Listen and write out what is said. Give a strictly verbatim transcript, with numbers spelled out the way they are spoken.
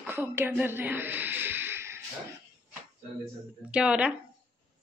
खूब क्या कर रहे हैं, क्या हो रहा है?